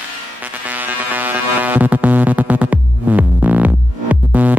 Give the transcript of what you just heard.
(no speech)